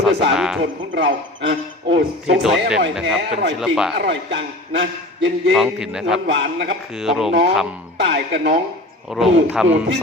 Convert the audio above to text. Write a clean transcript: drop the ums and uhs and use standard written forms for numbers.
ศาสนา สาธุชนของเรานะโอ้ ที่โดดเด่นนะครับเป็นศิลปะ อร่อยจังนะเย็นๆ ท้องถิ่นนะครับ หวานๆนะครับ คือโรงธรรม ใต้กับน้อง โรงธรรม หมู่ที่